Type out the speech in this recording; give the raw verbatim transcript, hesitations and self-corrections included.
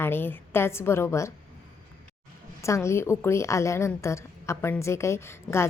आणि त्याचबरोबर चांगली उकळी आल्यानंतर आपण जे काही गाजर.